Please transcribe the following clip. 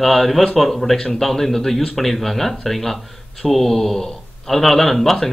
Reverse power protection தான் வந்து இந்த வந்து யூஸ் பண்ணியிருக்காங்க, சரிங்களா? ஸோ அதனால தான் நண்பா, சரிங்களா?